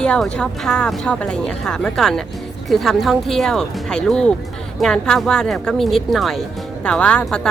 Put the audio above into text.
ที่ยวชอบภาพชอบอะไรอย่างเงี้ยค่ะ เมื่อก่อนเนี่ยคือทำท่องเที่ยวถ่ายรูป งานภาพวาดเนี่ยก็มีนิดหน่อย แต่ว่าพอตอน